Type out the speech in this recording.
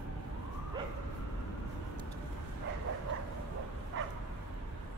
(no speech)